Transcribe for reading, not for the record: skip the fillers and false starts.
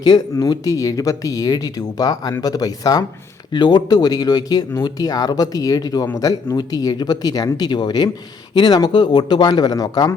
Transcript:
177 രൂപ 50 പൈസ. ലോട്ട് ഒരു കിലോയ്ക്ക് 167 രൂപ മുതൽ 172 രൂപ വരെയും. ഇനി നമുക്ക് ഒട്ടുപാലിന്റെ വില നോക്കാം.